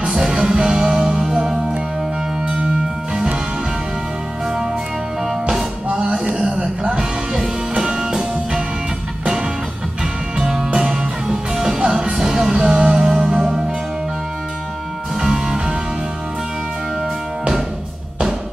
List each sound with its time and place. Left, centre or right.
0.0 s music: centre
2.4 s music: right
5.2 s music: centre
5.9 s music: right
6.3 s a sound: right
6.9 s music: centre
10.3 s music: centre
15.1 s music: centre